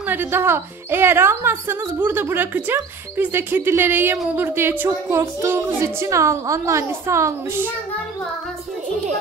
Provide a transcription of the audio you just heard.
Bunları daha eğer almazsanız burada bırakacağım. Biz de kedilere yem olur diye çok korktuğumuz için anneannesi almış. Galiba hasta.